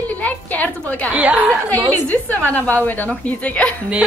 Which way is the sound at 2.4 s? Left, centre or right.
Left.